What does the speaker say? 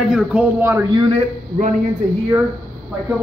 Regular cold water unit running into here. If I come